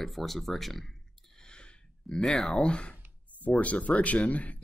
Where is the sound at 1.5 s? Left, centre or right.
Centre.